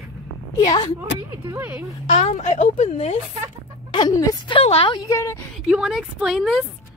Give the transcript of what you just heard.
Yeah. What were you doing? I opened this and this fell out. You want to explain this?